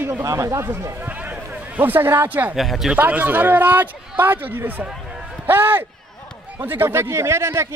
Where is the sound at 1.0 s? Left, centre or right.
Right.